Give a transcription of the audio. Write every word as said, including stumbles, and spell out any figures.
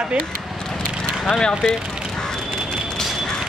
Happy? I'm happy.